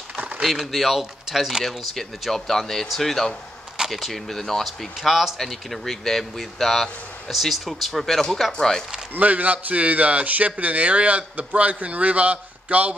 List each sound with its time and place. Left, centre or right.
0.7 s speech: centre
4.9 s speech: centre
9.1 s speech: right